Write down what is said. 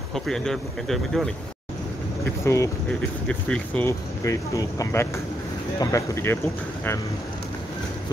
Hope you enjoyed my journey. It feels so great to come back to the airport and.